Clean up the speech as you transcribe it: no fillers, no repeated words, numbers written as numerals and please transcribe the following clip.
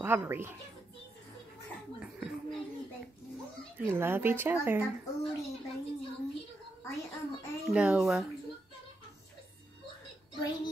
Slobbery. They love each other. Noah.